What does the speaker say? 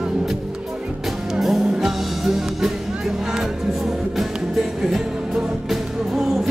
Om na te kunnen denken, uit te zoeken, bij te denken en te ontdekken.